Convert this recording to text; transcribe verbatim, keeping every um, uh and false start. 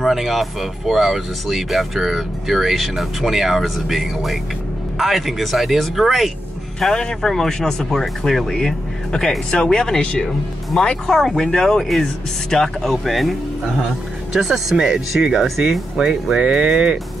Running off of four hours of sleep after a duration of twenty hours of being awake. I think this idea is great. Tyler's here for emotional support, clearly. Okay, so we have an issue. My car window is stuck open. Uh-huh. Just a smidge. Here you go, see? Wait, wait.